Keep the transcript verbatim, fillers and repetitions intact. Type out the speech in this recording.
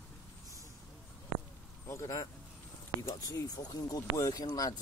Look at that. You've got two fucking good working lads.